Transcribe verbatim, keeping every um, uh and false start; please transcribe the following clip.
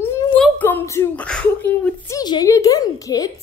Welcome to Cooking with C J again, kids.